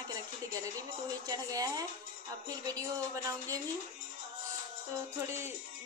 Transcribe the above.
के रखी थी गैलरी में, तो वही चढ़ गया है। अब फिर वीडियो बनाऊंगी अभी, तो थोड़ी।